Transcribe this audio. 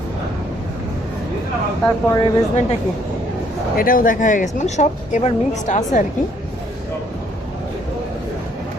তারপরে বেসমেন্টটা কি, এটাও দেখা হয়ে গেছে। মানে সব এবার মিক্সড আছে আর কি।